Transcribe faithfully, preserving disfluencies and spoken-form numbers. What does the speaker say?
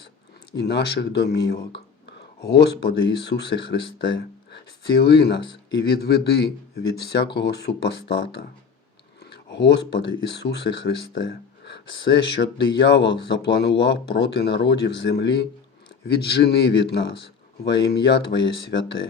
І наших домівок. Господи Ісусе Христе, зціли нас і відведи від всякого супостата. Господи Ісусе Христе, все, що диявол запланував проти народів землі, віджени від нас во ім'я Твоє святе.